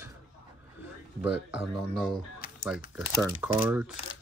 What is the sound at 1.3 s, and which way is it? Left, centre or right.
Speech, left.